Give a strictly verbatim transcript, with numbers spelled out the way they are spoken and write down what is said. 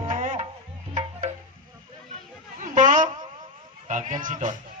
Mbok. Bagian sidon.